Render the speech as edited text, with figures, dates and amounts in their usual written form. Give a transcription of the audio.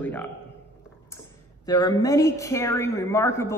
Not. There are many caring, remarkable